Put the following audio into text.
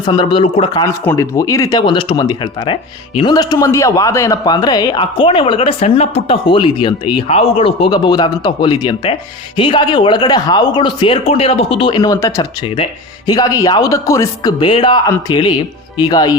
ಸಂದರ್ಭದಲ್ಲೂ ಕೂಡ ಕಾಣಿಸ್ಕೊಂಡಿದ್ವು. ಈ ರೀತಿಯಾಗಿ ಒಂದಷ್ಟು ಮಂದಿ ಹೇಳ್ತಾರೆ. ಇನ್ನೊಂದಷ್ಟು ಮಂದಿಯ ವಾದ ಏನಪ್ಪಾ ಅಂದ್ರೆ, ಆ ಕೋಣೆ ಒಳಗಡೆ ಸಣ್ಣ ಪುಟ್ಟ ಹೋಲ್ ಇದೆಯಂತೆ, ಈ ಹಾವುಗಳು ಹೋಗಬಹುದಾದಂಥ ಹೋಲ್ ಇದೆಯಂತೆ, ಹೀಗಾಗಿ ಒಳಗಡೆ ಹಾವುಗಳು ಸೇರ್ಕೊಂಡಿರಬಹುದು ಎನ್ನುವಂಥ ಚರ್ಚೆ ಇದೆ. ಹೀಗಾಗಿ ಯಾವುದಕ್ಕೂ ರಿಸ್ಕ್ ಬೇಡ ಅಂಥೇಳಿ ಈಗ ಈ